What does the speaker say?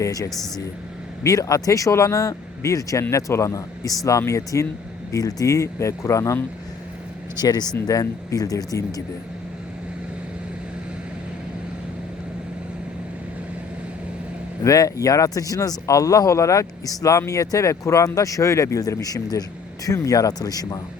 Sizi. Bir ateş olanı, bir cennet olanı İslamiyet'in bildiği ve Kur'an'ın içerisinden bildirdiğim gibi. Ve yaratıcınız Allah olarak İslamiyet'e ve Kur'an'da şöyle bildirmişimdir tüm yaratılışıma.